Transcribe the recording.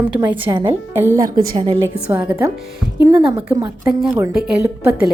To my channel. എല്ലാവർക്കും ചാനലിലേക്ക് സ്വാഗതം. ഇന്ന് നമുക്ക് മത്തങ്ങ കൊണ്ട് എളുപ്പത്തിൽ